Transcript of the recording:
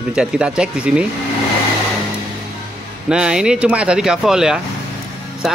Pencet, kita cek di sini. Nah, ini cuma ada 3 volt ya.